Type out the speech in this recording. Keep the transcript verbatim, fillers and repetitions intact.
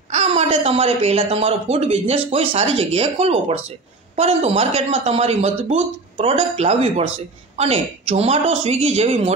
આ માટે તમારે પહેલાં તમારો ફૂડ બિઝનેસ કોઈ સારી જગ્યાએ ખોલવો પડશે, પરંતુ માર્કેટમાં તમારી મજબૂત પ્રોડક્ટ લાવવી પડશે અને ઝોમેટો, સ્વિગી જેવી.